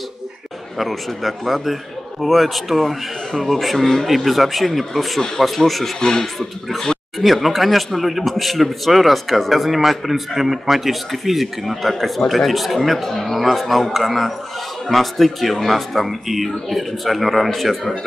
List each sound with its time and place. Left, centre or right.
0.7 s a man's voice: centre
5.9 s speech: centre
7.2 s a man's voice: centre